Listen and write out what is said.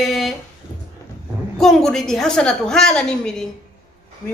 Konnguɗi ɗi Hasanatu haalanimmi ɗin, mi